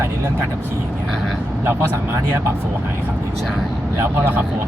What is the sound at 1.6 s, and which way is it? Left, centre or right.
Speech, right.